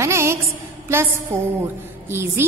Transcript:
X plus 4 is